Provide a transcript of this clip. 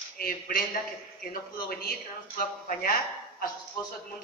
Brenda, que no pudo venir, que no nos pudo acompañar, a su esposo Edmundo.